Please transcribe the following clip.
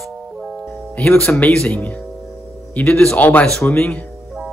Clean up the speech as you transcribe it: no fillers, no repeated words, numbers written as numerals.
And he looks amazing. He did this all by swimming.